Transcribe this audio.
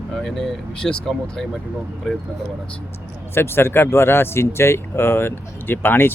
એને વિશેષ કામો થાય એ માટેનો પ્રયત્ન કરવાના છે. સાહેબ, સરકાર દ્વારા સિંચાઈ જે પાણી.